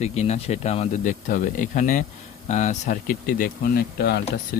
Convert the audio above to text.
কিনা সেটা আমাদের দেখতে হবে। এখানে সার্কিটটি দেখুন, একটা আল্ট্রা।